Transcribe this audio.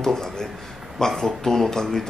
とかね、まあ、骨董の類。